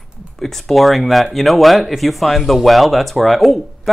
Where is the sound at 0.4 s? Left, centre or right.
Centre.